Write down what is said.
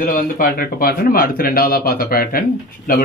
இதில் வந்து இருக்க பேட்டர்ன் நம்ம அடுத்து ரெண்டாவதாக பார்த்த பேட்டர்ன்.